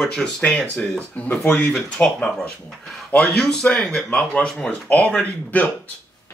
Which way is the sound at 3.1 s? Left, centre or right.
Centre.